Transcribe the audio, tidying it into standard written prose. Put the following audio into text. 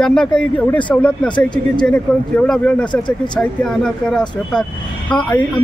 त्यांना काही एवढी सवलत नसायची की जेणेकरून एवढा वेळ नसायचा की साहित्य आणा, करा, स्वयंपाक हा आई.